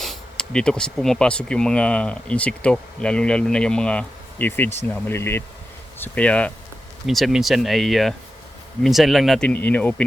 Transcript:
Dito kasi pumapasok yung mga insekto, lalong-lalo na yung mga aphids na maliliit. So kaya minsan-minsan ay minsan lang natin ino-open.